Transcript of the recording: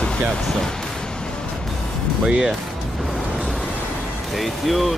The cat, so. But yeah, stay tuned.